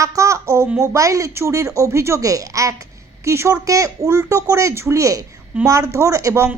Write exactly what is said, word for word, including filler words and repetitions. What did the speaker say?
টাকা ও মোবাইল চুরির অভিযোগে এক কিশোরকে উল্টো করে ঝুলিয়ে মারধর এবং।